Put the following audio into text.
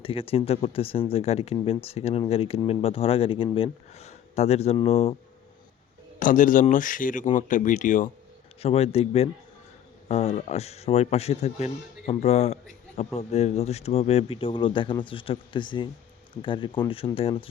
থেকে চিন্তা করতেছেন যে গাড়ি কিনবেন, সেকেন্ড হ্যান্ড গাড়ি কিনবেন বা ধরা গাড়ি কিনবেন, তাদের জন্য সেই রকম একটা ভিডিও। সবাই দেখবেন আর সবাই পাশে থাকবেন। আমরা আপনাদের যথেষ্টভাবে ভিডিওগুলো দেখানোর চেষ্টা করতেছি, গাড়ির কন্ডিশন দেখানোর।